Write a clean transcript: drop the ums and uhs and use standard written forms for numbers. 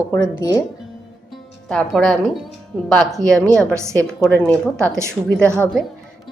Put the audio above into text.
করে দিয়ে তারপরে আমি বাকি আবার সেভ করে নেব, তাতে সুবিধা হবে।